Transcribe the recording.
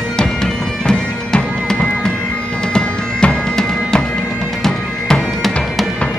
(no speech)